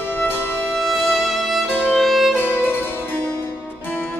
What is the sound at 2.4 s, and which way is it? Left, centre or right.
Music, left.